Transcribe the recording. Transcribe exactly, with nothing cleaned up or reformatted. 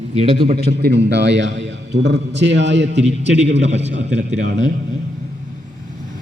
ഇടതുപക്ഷത്തിനുണ്ടായ തുടർച്ചയായ തിരിച്ചടികളുടെ പശ്ചാത്തലത്തിലാണ്.